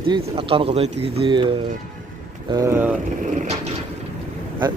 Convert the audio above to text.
Aqqa-neɣ da di